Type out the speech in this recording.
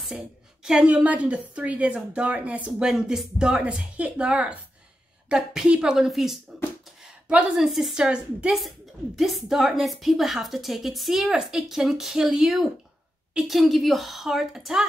Can you imagine the 3 days of darkness when this darkness hit the earth? That people are going to feel. Brothers and sisters, this darkness, people have to take it serious. It can kill you. It can give you a heart attack.